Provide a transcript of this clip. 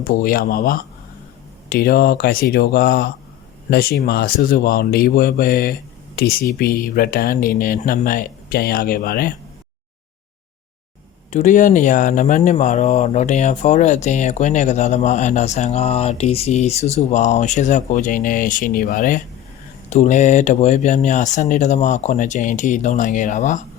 ပိုရမှာပါ။ဒီတော့ကိုင်စီဒိုကလက်ရှိမှာစုစုပေါင်း၄ပွဲပဲ DCB return အနေနဲ့နှစ်မှတ်ပြန်ရခဲ့ပါတယ်။ဒုတိယနေရာနံပါတ်2မှာတော့ Nottingham Forest အသင်းရဲ့ကွင်းလယ်ကစားသမားအန်ဒါဆန်က DC စုစုပေါင်း89ကြိမ်နဲ့ရှိနေပါတယ်။သူလည်းတပွဲပျမ်းမျှ12.7ကြိမ်အထိလုပ်နိုင်ခဲ့တာပါ။